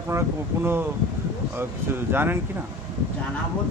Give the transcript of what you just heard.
আপনারা কোনো কিছু জানেন কি না? জানা।